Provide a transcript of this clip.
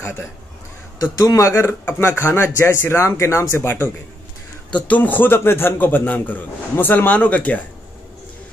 खाता है। तो तुम अगर अपना खाना जय श्री राम के नाम से बांटोगे तो तुम खुद अपने धर्म को बदनाम करोगे। मुसलमानों का क्या है?